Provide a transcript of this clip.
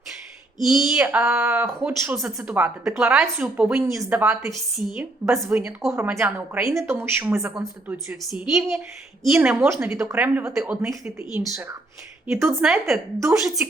І хочу зацитувати: декларацію повинні здавати всі, без винятку, громадяни України, тому що ми за Конституцією всі рівні і не можна відокремлювати одних від інших. І тут, знаєте, дуже цікаво.